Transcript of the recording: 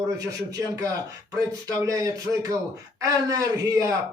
Шевченка представляє цикл «Енергія.